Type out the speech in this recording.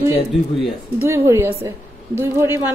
2 ভরি আছে। 2 ভরি আছে। 2 ভরি মানে।